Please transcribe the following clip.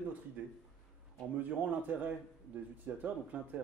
Notre idée en mesurant l'intérêt des utilisateurs, donc l'intérêt.